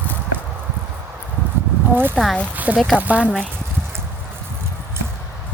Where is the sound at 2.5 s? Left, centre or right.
Centre.